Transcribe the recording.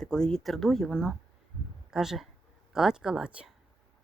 Коли вітер дує, воно каже: калать-калать.